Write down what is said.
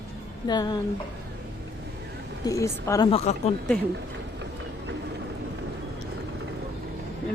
Dan tiis para makakontent.